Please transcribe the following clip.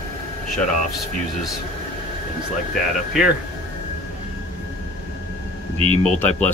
Shutoffs, fuses, things like that up here. The Multiplus